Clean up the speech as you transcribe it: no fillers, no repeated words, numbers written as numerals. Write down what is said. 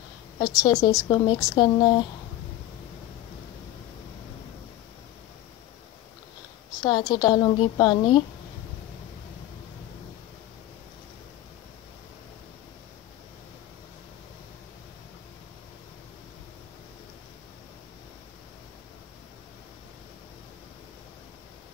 अच्छे से इसको मिक्स करना है। साथ ही डालूँगी पानी।